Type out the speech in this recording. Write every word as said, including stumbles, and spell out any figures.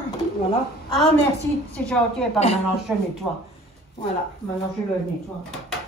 Voilà. Ah, merci, c'est gentil. Eh ben, maintenant, je nettoie. Voilà. Maintenant, je le nettoie.